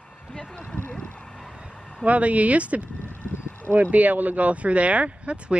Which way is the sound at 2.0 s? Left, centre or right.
Right.